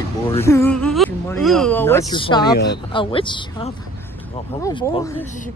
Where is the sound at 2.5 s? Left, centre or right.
Left.